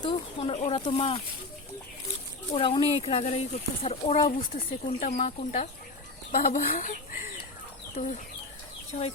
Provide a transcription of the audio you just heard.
তো ওরা তো মা, ওরা অনেক রাগারাগি করতেছে, আর ওরাও বুঝতেছে কোনটা মা কোনটা বাবা। তো সবাই।